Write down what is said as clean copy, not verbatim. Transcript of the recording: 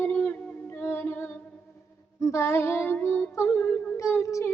నుండును. భయము.